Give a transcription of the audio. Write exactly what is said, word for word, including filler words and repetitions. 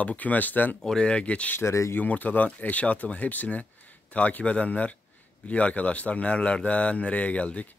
Bu kümesten oraya geçişleri, yumurtadan eşe atımı hepsini takip edenler biliyor arkadaşlar. Nerelerden nereye geldik.